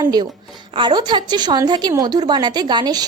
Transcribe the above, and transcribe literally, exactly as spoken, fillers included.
রেও। আরও থাকছে সন্ধ্যাকে মধুর বানাতে গানের।